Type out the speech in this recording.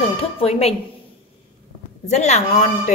Thưởng thức với mình. Rất là ngon tuyệt.